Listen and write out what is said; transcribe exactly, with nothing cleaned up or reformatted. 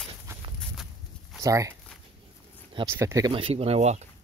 Sorry. Helps if I pick up my feet when I walk.